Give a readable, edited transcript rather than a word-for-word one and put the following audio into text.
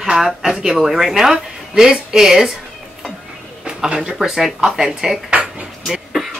Have as a giveaway right now. This is 100% authentic.